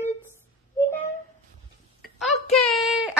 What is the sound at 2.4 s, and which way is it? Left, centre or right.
Child singing, centre.